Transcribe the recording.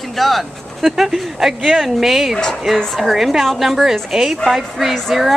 Dog. Again, Maige is, her impound number is A530.